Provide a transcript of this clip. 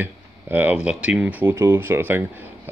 Of their team photo sort of thing.